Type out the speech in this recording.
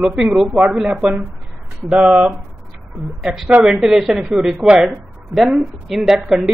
Sloping roof, what will happen? The extra ventilation if you required, then in that condition.